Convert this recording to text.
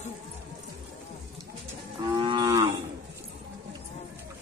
(no speech)